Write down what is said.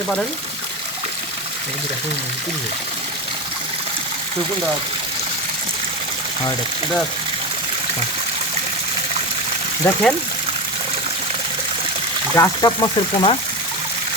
পারেন। দেখেন ঘাস কাপ মাছের পোনা।